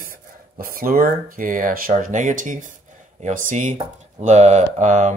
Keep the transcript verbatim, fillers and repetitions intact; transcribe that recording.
Le fluor qui est à charge négative, et aussi le um,